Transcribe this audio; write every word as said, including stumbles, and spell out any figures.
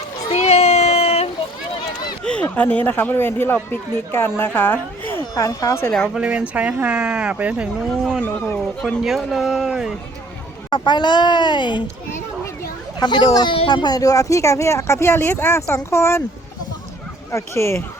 สตีเวน อันนี้นะคะบริเวณที่เราปิกนิกกันนะคะทานข้าวเสร็จแล้วบริเวณชายหาดไปจนถึงนู่น โอ้โห คนเยอะเลย เอาไปเลย ทำวิดีโอทำให้ดูอ่ะพี่กับพี่กับพี่อลิสอ่ะสองคน โอเค